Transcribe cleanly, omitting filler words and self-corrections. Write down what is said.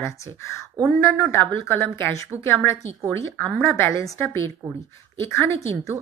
আছে। অন্যান্য double column ক্যাশবুকে আমরা কি করি, আমরা ব্যালেন্সটা বের করি। এখানে কিন্তু